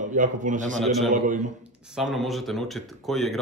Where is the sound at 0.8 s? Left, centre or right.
Centre.